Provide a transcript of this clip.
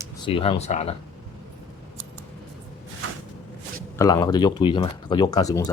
45 องศานะ ด้านหลังเราก็จะยกทุยใช่ไหมแล้วก็ยก 90 องศา